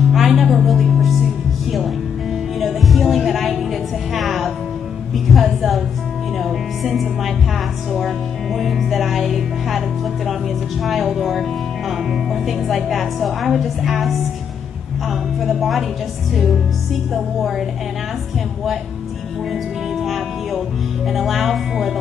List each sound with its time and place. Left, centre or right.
0.1 s music: centre
2.6 s music: centre
5.3 s a woman's voice: centre
8.5 s a woman's voice: centre
17.1 s a woman's voice: centre
19.5 s music: centre
21.1 s a woman's voice: centre